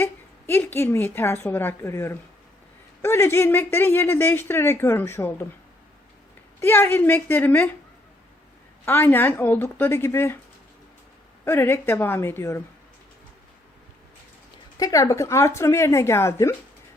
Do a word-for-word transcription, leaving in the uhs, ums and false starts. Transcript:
İlk ilmeği ters olarak örüyorum. Böylece ilmeklerin yerini değiştirerek örmüş oldum. Diğer ilmeklerimi aynen oldukları gibi örerek devam ediyorum. Tekrar bakın artırma yerine geldim.